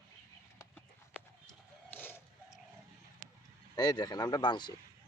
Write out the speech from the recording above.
এই দেখেন আমরা ভাঙছি।